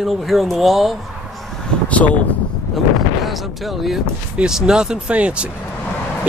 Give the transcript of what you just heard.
Over here on the wall. So, guys, I'm telling you, it's nothing fancy.